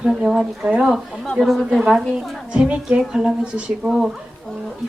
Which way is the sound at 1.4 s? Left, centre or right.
Centre.